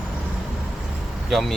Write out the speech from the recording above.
ย่อมมี